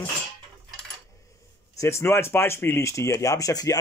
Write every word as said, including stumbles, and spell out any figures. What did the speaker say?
Ist jetzt nur als Beispiel liegt die hier. Die habe ich ja für die